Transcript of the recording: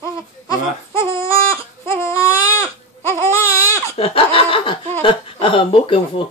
係嘛？没功夫。